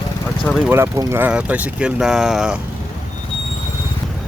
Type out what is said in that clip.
Actually, wala pong tricycle na.